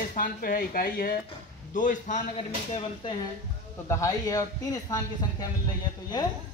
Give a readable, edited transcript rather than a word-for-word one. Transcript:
स्थान पे है इकाई है, दो स्थान अगर मिलकर बनते हैं तो दहाई है, और तीन स्थान की संख्या मिल रही है तो ये।